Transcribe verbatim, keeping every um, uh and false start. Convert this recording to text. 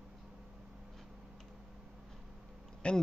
And